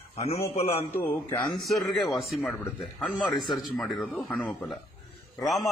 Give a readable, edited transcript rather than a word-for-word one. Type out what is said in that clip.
ಹನುಮಫಲ ಅಂತೂ ಕ್ಯಾನ್ಸರ್ಗೆ ವಾಸಿ ಮಾಡಿಬಿಡುತ್ತೆ. ಹನುಮ ರಿಸರ್ಚ್ ಮಾಡಿರೋದು ಹನುಮಫಲ. ರಾಮ.